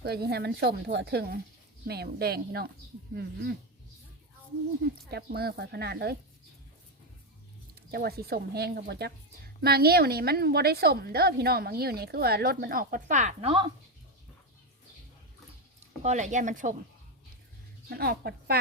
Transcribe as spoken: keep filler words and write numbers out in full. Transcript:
เพื่อจะให้มันสมถั่วถึงแม่หมูแดงพี่น้องอื้อหือ จับมือข่อยขนาดเลย จะว่าสีสมแห้งกับบ่จักมาเงี้ยวนี่มันบ่ได้สมเด้อพี่น้องมาเงี้ยวนี่คือว่ารสมันออกฝาดๆเนาะ พอแหละย่ามันสม มันออกฝาด